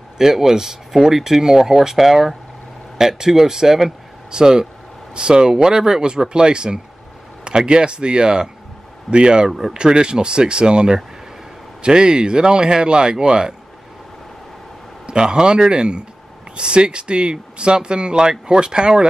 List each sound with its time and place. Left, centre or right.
0.2 s speech: centre
9.5 s speech: centre
9.8 s speech: centre
15.0 s speech: centre